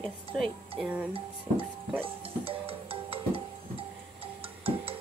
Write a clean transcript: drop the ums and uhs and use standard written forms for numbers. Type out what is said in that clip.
Straight in sixth place.